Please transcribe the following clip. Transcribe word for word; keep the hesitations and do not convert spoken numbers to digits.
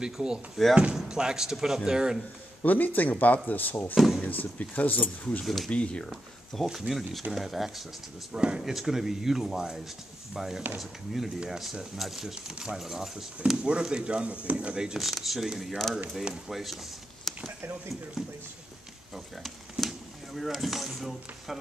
Be cool. Yeah. Plaques to put up there and Well, the neat thing about this whole thing is that because of who's gonna be here, the whole community is gonna have access to this building. Right. It's gonna be utilized by, as a community asset, not just for private office space. What have they done with the, are they just sitting in the yard or have they emplaced them? I, I don't think they're in place. Okay. Yeah, we were actually going to build.